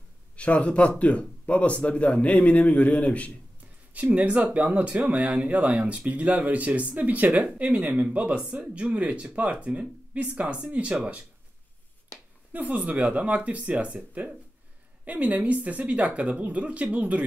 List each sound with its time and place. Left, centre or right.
0.4 s speech: left
3.9 s speech: right
12.5 s speech: right